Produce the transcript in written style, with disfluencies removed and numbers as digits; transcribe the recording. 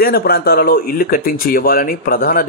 ప్రాంతాలలో ఇల్లు కట్టించి ఇవ్వాలని ప్రధాన.